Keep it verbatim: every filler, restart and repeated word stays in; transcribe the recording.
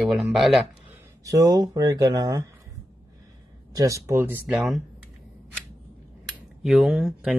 Walang bala. So, we're gonna just pull this down. Yung kanyang